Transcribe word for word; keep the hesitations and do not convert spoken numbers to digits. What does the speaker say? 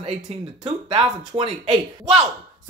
eighteen to two thousand twenty-eight. Whoa!